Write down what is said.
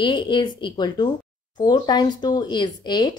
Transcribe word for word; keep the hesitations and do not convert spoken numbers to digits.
A is equal to four times two is eight.